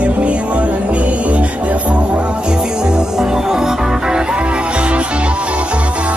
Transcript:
Give me what I need, therefore I'll give you more.